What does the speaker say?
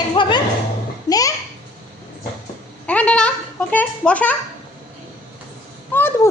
একভাবে নে, এখানটা রাখ, ওকে বসা। অদ্ভুত।